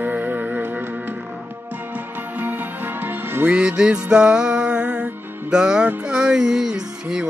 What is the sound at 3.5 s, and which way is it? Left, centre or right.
Music, centre.